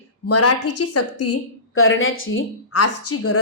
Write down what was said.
मराठीची सक्ती करण्याची आजची गरज.